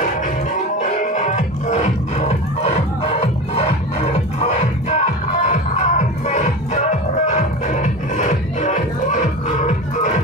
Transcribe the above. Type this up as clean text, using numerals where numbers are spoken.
(no speech)